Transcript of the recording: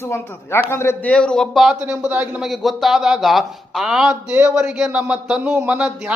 ಯಾಕಂದ್ರೆ ದೇವರು ಒಬ್ಬಾತನೆಂಬುದಾಗಿ ನಮಗೆ ಗೊತ್ತಾದಾಗ ಆ ದೇವರಿಗೆ ನಮ್ಮ ತನು ಮನ.